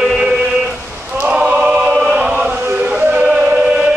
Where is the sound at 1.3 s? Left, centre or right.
Centre.